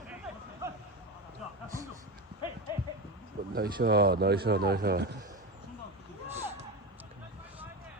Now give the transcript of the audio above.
Nice shot, nice shot, nice shot.